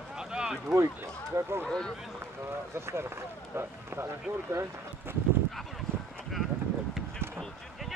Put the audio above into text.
I dwójka. Za cztery. Tak, tak. Czwórkę.